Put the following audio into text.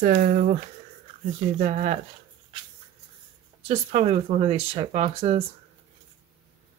So I'm going to do that just probably with one of these check boxes.